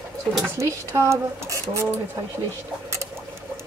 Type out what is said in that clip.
So, dass ich Licht habe. So, jetzt habe ich Licht.